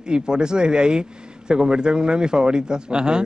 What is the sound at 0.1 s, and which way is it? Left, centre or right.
Speech, right.